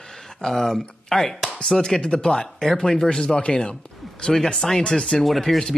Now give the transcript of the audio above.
All right, so let's get to the plot. Airplane versus Volcano. So we've got scientists in what appears to be